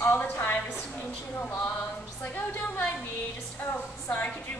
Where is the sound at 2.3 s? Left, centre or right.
Left.